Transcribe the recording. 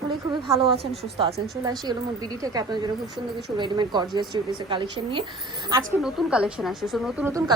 খুবই ভালো আছেন, সুস্থ আছেন। চলে আসি এলোমন বিডি থেকে আপনাদের জন্য খুব সুন্দর কিছু readymade gorgeous three পিসের কালেকশন নিয়ে। আজকে নতুন কালেকশন আসছে, সো নতুন নতুন।